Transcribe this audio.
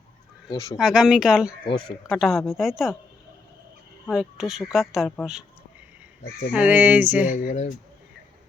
পরশু। আগামীকাল পরশু কাটা হবে, তাই তো? আর একটু শুকাক তারপর। আচ্ছা। আর এই যে। একবারে।